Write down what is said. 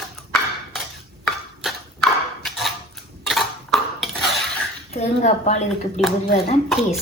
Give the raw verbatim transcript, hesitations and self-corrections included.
தேங்காய் பால் இதுக்கு இப்படி விடுறது தான் டேஸ்ட்.